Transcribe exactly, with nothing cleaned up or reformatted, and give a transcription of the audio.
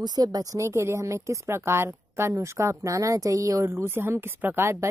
लू से बचने के लिए हमें किस प्रकार का नुस्खा अपनाना चाहिए और लू से हम किस प्रकार बच।